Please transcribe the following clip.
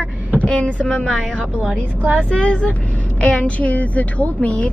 In some of my Hot Pilates classes, and she's told me